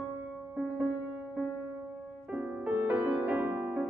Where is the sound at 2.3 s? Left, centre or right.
Right.